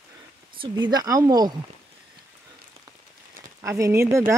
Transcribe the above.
Subida ao morro. Avenida da